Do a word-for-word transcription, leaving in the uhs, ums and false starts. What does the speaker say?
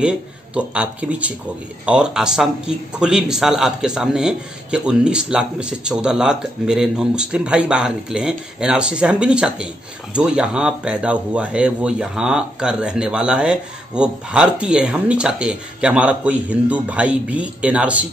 तो आपके भी चेक होंगे। और आसाम की खुली मिसाल आपके सामने है कि उन्नीस लाख में से चौदह लाख मेरे नॉन मुस्लिम भाई बाहर निकले हैं। एनआरसी से हम भी नहीं चाहते हैं। जो यहाँ पैदा हुआ है वो यहाँ का रहने वाला है, वो भारतीय है। हम नहीं चाहते हैं कि हमारा कोई हिंदू भाई भी एनआरसी।